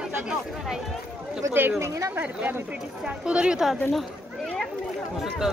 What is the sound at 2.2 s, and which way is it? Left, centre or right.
Speech, right.